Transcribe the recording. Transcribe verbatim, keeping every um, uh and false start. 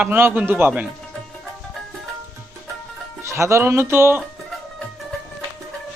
আপনারাও কিন্তু পাবেন। সাধারণত।